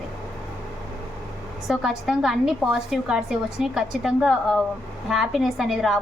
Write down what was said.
So ఖచ్చితంగా అన్ని positive cards వచ్చినాయి. ఖచ్చితంగా హ్యాపీనెస్ అనేది.